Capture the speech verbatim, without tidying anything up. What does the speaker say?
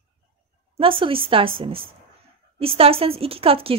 Nasıl isterseniz. İsterseniz iki kat.